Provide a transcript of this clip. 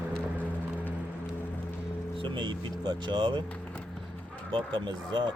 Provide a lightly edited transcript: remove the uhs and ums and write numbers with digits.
Все, ми її підкачали. Баками.